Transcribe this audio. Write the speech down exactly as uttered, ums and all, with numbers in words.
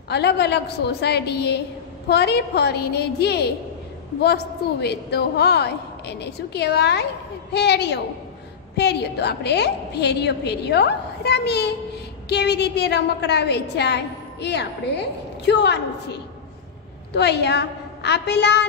અલગ અલગ સોસાયટીએ ફરી ફરીને જે વસ્તુ વેચતો હોય એને શું કહેવાય? ફેરિયો. ફેરિયો. તો આપણે ફેરિયો ફેરિયો રમીએ. કેવી રીતે રમકડા વેચાય એ આપણે જોવાનું છે. તો અહીંયા આપેલા.